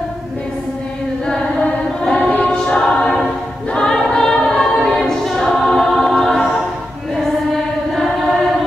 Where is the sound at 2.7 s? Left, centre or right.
Centre.